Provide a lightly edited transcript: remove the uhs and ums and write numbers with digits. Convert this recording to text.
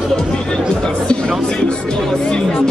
Educação sem escola, sem.